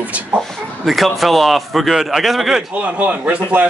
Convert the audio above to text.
The cup fell off. We're good. I guess we're good. Hold on, hold on. Where's the flash?